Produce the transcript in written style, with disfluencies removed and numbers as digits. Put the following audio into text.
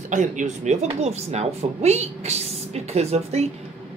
I haven't used my other gloves now for weeks because of the